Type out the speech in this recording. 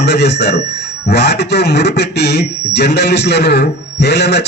అందజేస్తారు. వాటితో ముడిపెట్టి జర్నలిస్టులను హేళన.